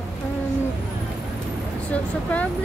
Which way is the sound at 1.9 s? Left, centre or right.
Centre.